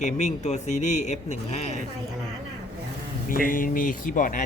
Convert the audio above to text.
Gaming ตัวซีรีส์ F15 มีคีย์บอร์ด